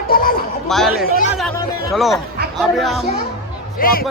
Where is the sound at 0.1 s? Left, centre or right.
Left.